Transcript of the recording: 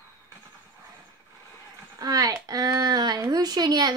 Alright, who's shooting at